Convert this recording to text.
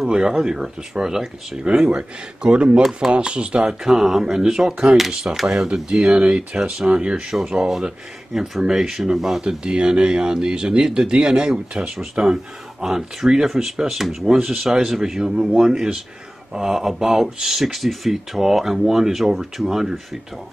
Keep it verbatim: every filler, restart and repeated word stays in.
Are the Earth, as far as I can see. But anyway, go to mud fossils dot com, and there's all kinds of stuff. I have the D N A tests on here, shows all the information about the D N A on these. And the, the D N A test was done on three different specimens. One's the size of a human, one is uh, about sixty feet tall, and one is over two hundred feet tall.